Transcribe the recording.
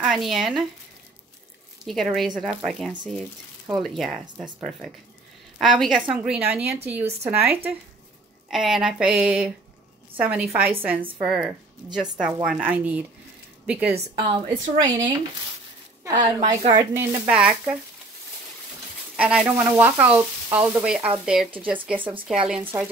onion. You got to raise it up. I can't see it. Hold it. Yes, that's perfect. We got some green onion to use tonight. And I pay 75 cents for just that one I need. Because it's raining and my garden in the back. And I don't want to walk out all the way out there to just get some scallions. So I